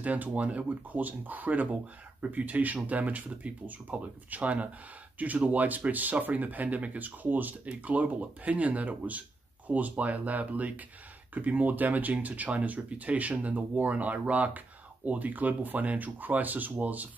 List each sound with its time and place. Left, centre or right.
0.0 s speech: right
7.6 s speech: right